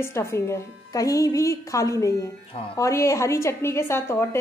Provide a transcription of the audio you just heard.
Stuffing है, कहीं भी खाली नहीं है। हाँ। और ये हरी चटनी के साथ और।